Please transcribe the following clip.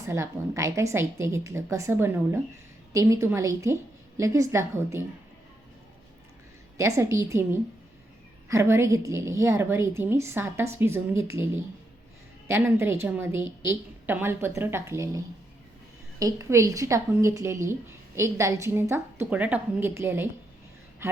मसाला आपण काय काय साहित्य घेतलं, कसं बनवलं ते मी तुम्हाला इथे लगेच दाखवते. त्यासाठी इथे मी हरभरे घेतलेले. हे हरभरे इथे मी 6 तास भिजवून घेतलेले. त्यानंतर याच्यामध्ये एक तमालपत्र टाकलेले, एक वेलची टाकून घेतलेली, एक दालचिनीचा तुकडा टाकून घेतलेला आहे.